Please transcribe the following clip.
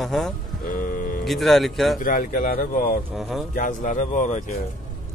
Gidrolika. Gidrolikalari bor. Gazlari bor aka.